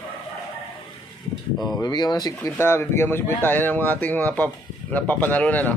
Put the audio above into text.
Oh, bibigyan mo ng 50, bibigyan mo 50. Yan ang mga ating mga napapanalunan, oh.